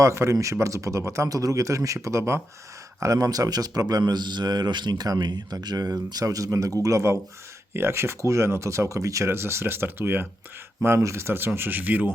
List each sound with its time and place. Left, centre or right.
0.0 s a man's voice: right
3.0 s a man's voice: right
7.7 s speech: right